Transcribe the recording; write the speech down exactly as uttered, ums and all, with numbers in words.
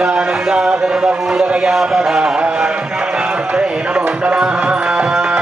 ஆனந்தா சர்வபூததயாபரா நமோ நமः.